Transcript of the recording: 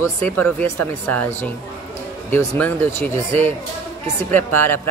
Você para ouvir esta mensagem. Deus manda eu te dizer que se prepara para